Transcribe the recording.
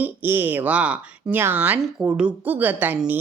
ഏവ, ഞാൻ കൊടുക്കുക തന്നെ.